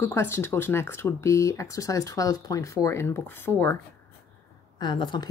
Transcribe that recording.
Good question to go to next would be exercise 12.4 in book 4, and that's on